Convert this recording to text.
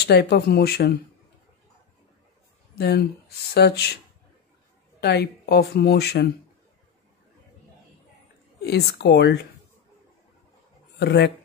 Type of motion, then such type of motion is called